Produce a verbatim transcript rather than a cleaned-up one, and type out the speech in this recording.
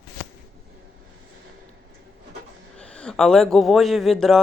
Але говорю відразу.